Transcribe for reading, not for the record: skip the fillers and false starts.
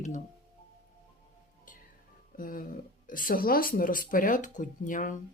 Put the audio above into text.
Согласно розпорядку дня.